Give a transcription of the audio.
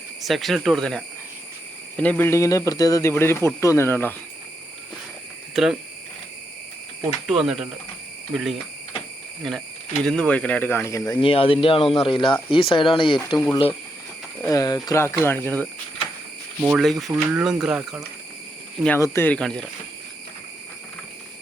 Section ഇട്ട് കൊടുത്തന്നെയാണ്. പിന്നെ ഈ ബിൽഡിങ്ങിന്റെ പ്രത്യേകത ഇവിടെ ഒരു പൊട്ട് വന്നിട്ടുണ്ട് കേട്ടോ. ഇത്രയും പൊട്ട് വന്നിട്ടുണ്ട് ബിൽഡിങ് ഇങ്ങനെ ഇരുന്ന് പോയിക്കണായിട്ട് കാണിക്കുന്നത്. ഇനി അതിന്റെ ആണോ എന്നറിയില്ല. ഈ സൈഡാണ് ഏറ്റവും കൂടുതൽ ക്രാക്ക് കാണിക്കുന്നത്. മുകളിലേക്ക് ഫുള്ളും ക്രാക്കാണ്. ഇനി അകത്ത് കയറി കാണിച്ചു തരാം.